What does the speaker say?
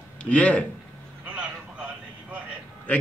Yeah. Loolu laa doon bëgg a wax léegi, go ahead.